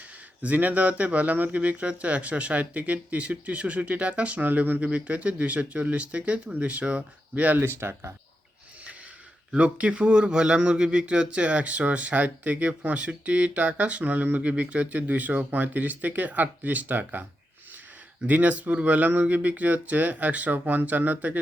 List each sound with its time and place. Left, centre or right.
0.4 s speech: right
9.5 s speech: right
18.3 s speech: right